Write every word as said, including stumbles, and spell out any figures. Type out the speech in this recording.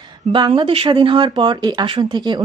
বাংলাদেশ স্বাধীন হওয়ার পর এই আসন থেকে।